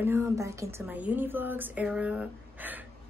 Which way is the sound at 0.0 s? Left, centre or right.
Centre.